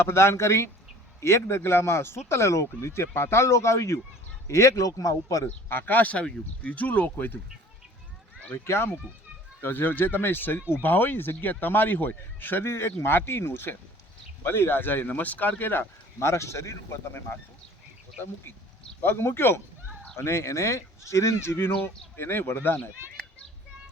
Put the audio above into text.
પ્રદાન કરી. એક ડગલામાં સુતલ લોક, નીચે પાતાળ લોક આવી ગયું, એક લોકમાં ઉપર આકાશ આવી ગયું, ત્રીજું લોક વધ્યું. હવે ક્યાં મૂકું? તો જે તમે ઊભા હોય ને જગ્યા તમારી હોય, શરીર એક માટીનું છે. બલિ રાજાએ નમસ્કાર કર્યા, મારા શરીર ઉપર તમે માથું પોતા મૂકી, પગ મૂક્યો અને એને ચિરંજીવીનો એને વરદાન આપ્યું.